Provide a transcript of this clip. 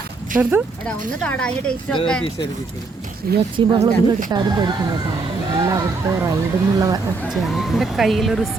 ചെറുത്. ഒന്ന് താടാ, അതിന്റെ ടേസ്റ്റ് ഒക്കെ. ഈ ഒച്ചയും ബഹളമൊന്നും കേട്ടിട്ട് ആരും പേടിക്കണ്ട കേട്ടോ. ഇതെല്ലാം അവിടുത്തെ റൈഡെന്നുള്ള ഒച്ചയാണ്. എന്റെ കയ്യിലൊരു.